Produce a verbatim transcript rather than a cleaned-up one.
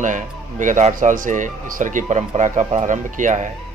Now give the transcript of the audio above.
ने विगत आठ साल से इस तरह की परंपरा का प्रारंभ किया है।